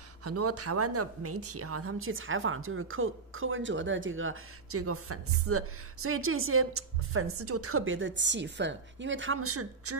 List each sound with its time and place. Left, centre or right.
0.2 s a woman's voice: right